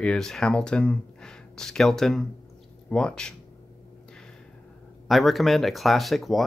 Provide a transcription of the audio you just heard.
Is Hamilton Skelton watch. I recommend a classic watch.